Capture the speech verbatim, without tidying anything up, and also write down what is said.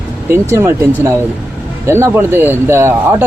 Tension மேலே tension ஆகுது. என்ன பண்ணுது இந்த ஆட்டோ?